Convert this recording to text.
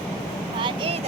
এই।